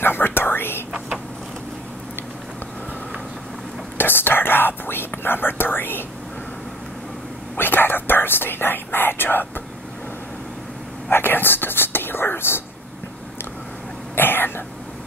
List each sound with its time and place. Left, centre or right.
0.0 s whispering: left
4.0 s whispering: left
7.5 s whispering: left
11.1 s speech: left
14.1 s throat clearing: left